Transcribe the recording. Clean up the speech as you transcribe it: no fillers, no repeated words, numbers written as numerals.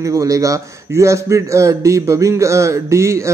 को मिलेगा। USB debugging.